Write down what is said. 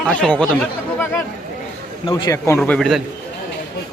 अशोका कोथंबीर 951 रुपये बीट झाली.